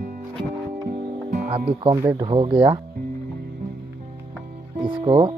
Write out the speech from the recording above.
अभी कंप्लीट हो गया। इसको।